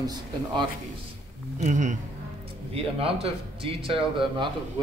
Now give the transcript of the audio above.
An art piece. The amount of detail, the amount of